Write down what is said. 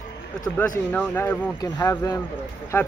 It's a blessing, you know, not everyone can have them, have.